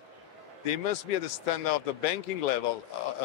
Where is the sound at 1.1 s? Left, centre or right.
Left.